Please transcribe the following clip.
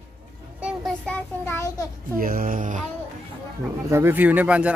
Sing besar sing kae iki. Iya. Tapi view-nya pancen.